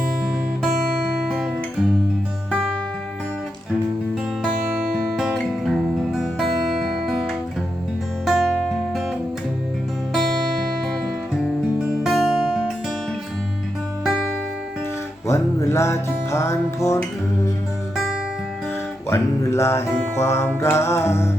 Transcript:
วันเวลาที่ผ่านพ้น วันเวลาแห่งความรัก